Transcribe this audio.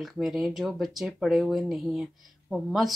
में रहें। जो बच्चे पढ़े हुए नहीं हैं वो मत।